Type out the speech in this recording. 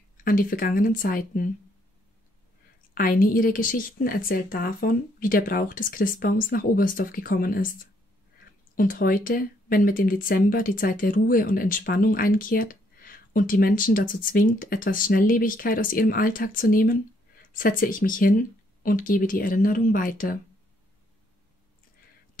An die vergangenen Zeiten. Eine ihrer Geschichten erzählt davon, wie der Brauch des Christbaums nach Oberstdorf gekommen ist. Und heute, wenn mit dem Dezember die Zeit der Ruhe und Entspannung einkehrt und die Menschen dazu zwingt, etwas Schnelllebigkeit aus ihrem Alltag zu nehmen, setze ich mich hin und gebe die Erinnerung weiter.